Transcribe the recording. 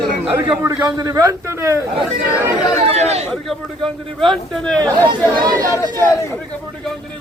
అరికపూడి గాంధీని వెంటనే, అరికపూడి గాంధీని వెంటనే, అరికపూడి గాంధీని.